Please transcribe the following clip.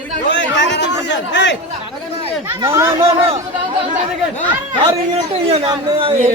না না না না, আর ইয়ে আপনি।